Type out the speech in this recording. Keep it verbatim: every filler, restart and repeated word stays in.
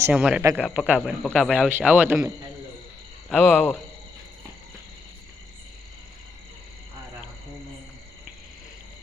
છે અમારા ટકા પકાભાઈ. પકાભાઈ આવશે. આવો તમે, આવો આવો.